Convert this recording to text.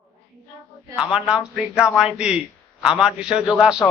আমার নাম স্নিগ্ধা মাইতি। আমার বিষয় যোগাসন।